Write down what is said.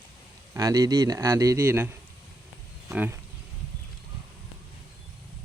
อ่านดีๆ นะ อ่านดีๆ นะ